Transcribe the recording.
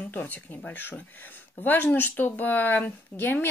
Тортик небольшой. Важно, чтобы геометрия.